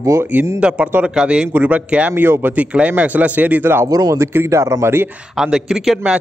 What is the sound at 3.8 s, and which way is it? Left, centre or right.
Speech, right.